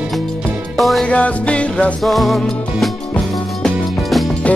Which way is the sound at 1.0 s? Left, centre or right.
Centre.